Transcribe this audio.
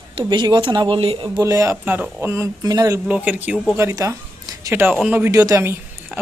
তো বেশি কথা না বলে আপনার অন্য মিনারেল ব্লকের কি উপকারিতা সেটা অন্য ভিডিওতে আমি।